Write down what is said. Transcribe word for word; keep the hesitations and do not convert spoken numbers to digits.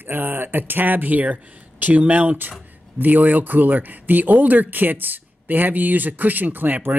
uh, a tab here to mount the oil cooler. The older kits, they have you use a cushion clamp.